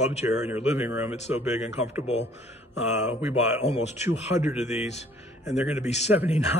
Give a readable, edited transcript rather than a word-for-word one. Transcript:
Club chair in your living room. It's so big and comfortable. We bought almost 200 of these, and they're going to be 79.